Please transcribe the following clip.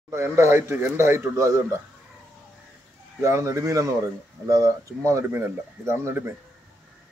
എന്റെ ഹൈറ്റ് ഉണ്ട്. ഇത് കണ്ട, ഇതാണ് നെടുമീൻ എന്ന് പറയുന്നത്. അല്ലാതെ ചുമ്മാ നെടുമീനല്ല, ഇതാണ് നെടുമീൻ.